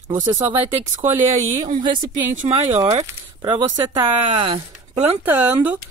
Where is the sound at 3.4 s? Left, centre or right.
Right.